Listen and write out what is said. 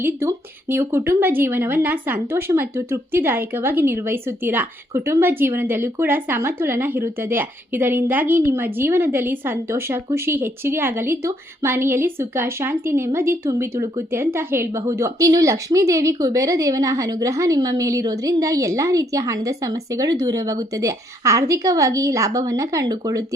ಇದ್ದು ನೀವು ಕುಟುಂಬ ಜೀವನವನ್ನು ಸಂತೋಷ ಮತ್ತು ತೃಪ್ತಿದಾಯಕವಾಗಿ ನಿರ್ವಹಿಸುತ್ತೀರಾ. ಕುಟುಂಬ ಜೀವನದಲ್ಲೂ ಕೂಡ ಸಮತೋಲನ ಇರುತ್ತದೆ. ಇದರಿಂದಾಗಿ ನಿಮ್ಮ ಜೀವನದಲ್ಲಿ ಸಂತೋಷ, ಖುಷಿ ಹೆಚ್ಚಿಗೆ ಆಗಲಿದ್ದು ಮನೆಯಲ್ಲಿ ಸುಖ, ಶಾಂತಿ, ನೆಮ್ಮದಿ ತುಂಬಿ ತುಳುಕುತ್ತೆ ಅಂತ ಹೇಳಬಹುದು. ಇನ್ನು ಲಕ್ಷ್ಮೀ ದೇವಿ, ಕುಬೇರ ದೇವನ ಅನುಗ್ರಹ ನಿಮ್ಮ ಮೇಲಿರೋದ್ರಿಂದ ಎಲ್ಲ ರೀತಿಯ ಹಣದ ಸಮಸ್ಯೆಗಳು ದೂರವಾಗುತ್ತದೆ. ಆರ್ಥಿಕವಾಗಿ ಲಾಭವನ್ನು ಕಂಡುಕೊಳ್ಳುತ್ತೀರಾ.